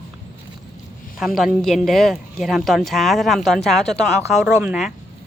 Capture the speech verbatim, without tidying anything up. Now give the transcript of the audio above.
ทำตอนเย็นเด้ออย่าทำตอนเช้า ถ้าทำตอนเช้าจะต้องเอาเข้าร่มนะ